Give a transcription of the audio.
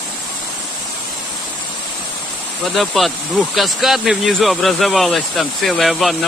Водопад двухкаскадный, внизу образовалась там целая ванна.